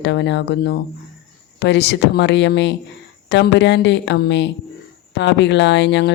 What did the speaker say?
ാകുന്നു. പരിശുദ്ധ മറിയമേ, തമ്പുരാന്റെ അമ്മേ, പാപികളായ ഞങ്ങൾ.